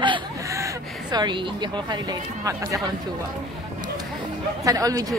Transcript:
Sorry, hindi ako makarelate. Kasi ako ng jowa. Sana all may jowa.